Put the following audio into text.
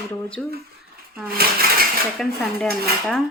ఈరోజు second Sunday అనమాట.